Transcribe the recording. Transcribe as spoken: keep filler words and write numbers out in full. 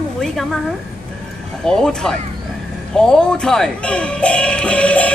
會咁啊？好題，好題。